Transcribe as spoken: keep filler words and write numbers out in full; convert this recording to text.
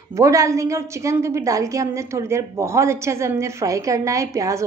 वो डाल देंगे और चिकन को भी डाल के हमने थोड़ी देर बहुत अच्छे से हमने फ्राई करना है। प्याज।